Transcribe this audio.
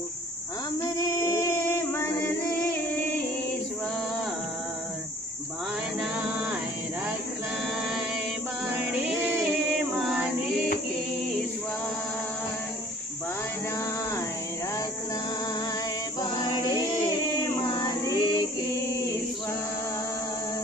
हमरे मन ले ईश्वर बनाए रखलाए बड़े मालिक ईश्वर, बनाए रखलाए बड़े मालिक ईश्वर।